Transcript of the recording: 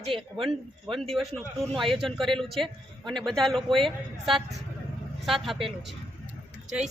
આજે એક વન દિવસનું ટૂરનું આયોજન કરેલું છે અને બધા લોકોએ સાથ સાથ આપેલું છે. જય.